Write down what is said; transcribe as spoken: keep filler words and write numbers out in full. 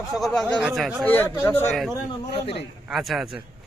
ব্যবসা করবে আঙ্কেল। আচ্ছা, আচ্ছা। এই আর কি, ব্যবসা খাতিরেই। আচ্ছা আচ্ছা।